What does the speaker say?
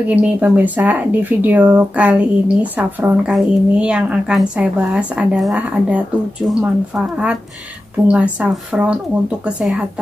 Begini pemirsa, di video kali ini, saffron kali ini yang akan saya bahas adalah ada 7 manfaat bunga saffron untuk kesehatan.